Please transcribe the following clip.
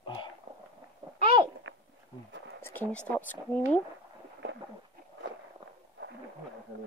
Hey! Can you stop screaming?